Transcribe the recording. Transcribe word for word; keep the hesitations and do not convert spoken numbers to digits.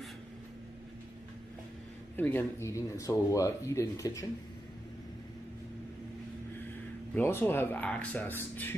And again, eating, so uh, eat-in kitchen. We also have access to